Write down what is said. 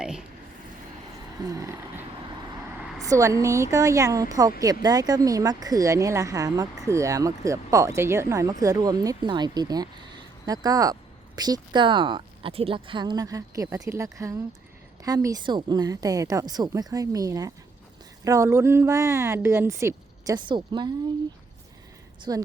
ส่วนนี้ก็ยังพอเก็บได้ก็มีมะเขือนี่แหละค่ะมะเขือเปาะจะเยอะหน่อยมะเขือรวมนิดหน่อยปีนี้ แล้วก็พริกก็อาทิตย์ละครั้งนะคะ เก็บอาทิตย์ละครั้ง ถ้ามีสุกนะ แต่ต่อสุกไม่ค่อยมีแล้ว รอลุ้นว่าเดือน10จะสุกไหม ส่วน